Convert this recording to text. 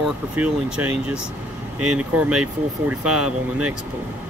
Parker fueling changes, and the car made 445 on the next pull.